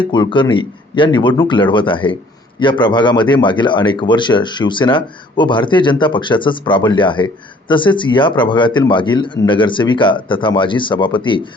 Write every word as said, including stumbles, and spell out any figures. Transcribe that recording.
कुलकर्णी या निवडणूक लढवत आहे. या प्रभागामध्ये मागील अनेक वर्ष शिवसेना व भारतीय जनता पक्षाचंच प्राबल्य आहे. तसेच या प्रभागातील मागील नगरसेविका तथा माजी सभापती.